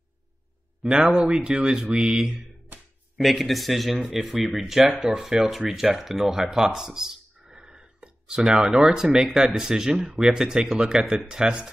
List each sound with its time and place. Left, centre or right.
0.8 s speech: centre
3.2 s speech: centre